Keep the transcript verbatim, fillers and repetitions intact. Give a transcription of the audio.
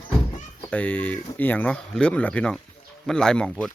ไอ้อีหยังเนาะลืมแล้วพี่น้อง มันหลายหม่องโพด